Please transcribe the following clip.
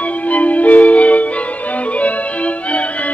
(no speech)